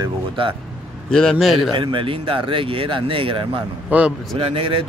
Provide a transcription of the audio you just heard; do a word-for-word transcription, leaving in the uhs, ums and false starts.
De Bogotá. Y era negra. El, Melinda Arregui era negra, hermano. Oh, Una negra.